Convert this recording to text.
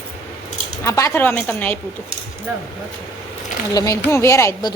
આ પાથરવા મેં તમને આપ્યું હતું, એટલે મેં હું વેરાય બધું.